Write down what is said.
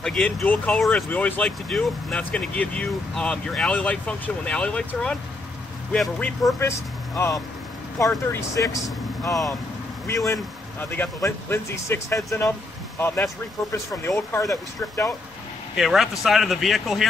Again, dual color as we always like to do, and that's going to give you your alley light function when the alley lights are on. We have a repurposed Car 36 Whelen. They got the Lindsay 6 heads in them. That's repurposed from the old car that we stripped out. Okay, we're at the side of the vehicle here.